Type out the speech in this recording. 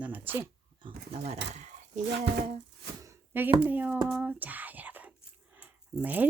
넣어놨지? 나와라. 이야, 여기 있네요. 자, 여러분. 메리.